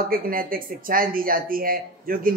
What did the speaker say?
लौकिक नैतिक शिक्षाएं दी जाती है, जो कि।